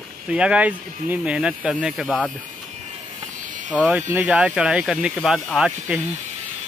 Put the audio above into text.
तो यार गाइस, इतनी मेहनत करने के बाद और इतनी ज़्यादा चढ़ाई करने के बाद आ चुके हैं।